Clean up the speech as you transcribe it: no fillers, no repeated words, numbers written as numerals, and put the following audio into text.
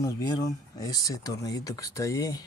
Nos vieron ese tornillito que está allí.